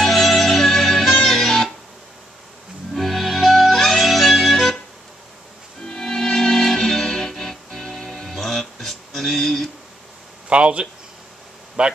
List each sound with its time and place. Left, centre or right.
0.0 s music: centre
2.9 s music: centre
5.9 s music: centre
10.5 s speech: right